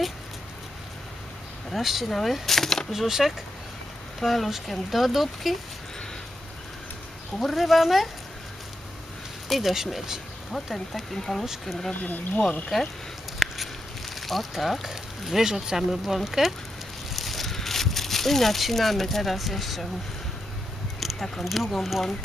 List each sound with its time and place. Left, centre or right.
1.7 s speech: centre
2.9 s speech: centre
7.3 s speech: centre
9.5 s speech: centre
11.1 s speech: centre
12.0 s speech: left
12.7 s speech: centre
21.0 s speech: centre